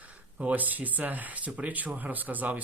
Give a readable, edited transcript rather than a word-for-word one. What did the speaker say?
Ось і цю притчу розказав.